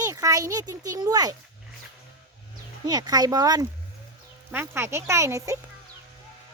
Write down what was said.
นี่ไข่นี่จริง ๆ ด้วย เนี่ยไข่บอล มาถ่ายใกล้ๆหน่อยสิ